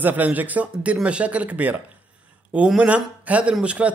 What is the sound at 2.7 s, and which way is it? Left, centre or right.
Speech, right.